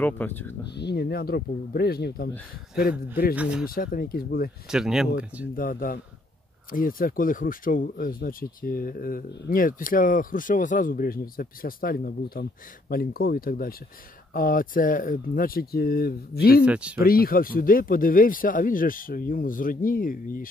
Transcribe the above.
Андропов чи хто? Ні, не Андропов, Брежнєв, там перед Брежнєвим ще там якісь були. Черненко. От, да. І це коли Хрущов, значить, ні, після Хрущова зразу Брежнєв, це після Сталіна був там Маленков і так далі. А це, значить, він 64-го. приїхав сюди, подивився, а він же ж йому з родні, і